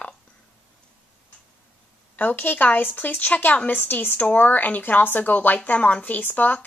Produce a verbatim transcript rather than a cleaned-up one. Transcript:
Okay guys, please check out Misty's store, and you can also go like them on Facebook.